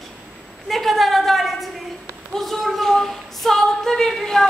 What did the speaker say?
Ne kadar adaletli, huzurlu, sağlıklı bir dünya.